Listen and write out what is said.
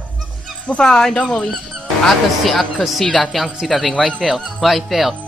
We're fine, don't worry. I could see that thing, I could see that thing right there, right there.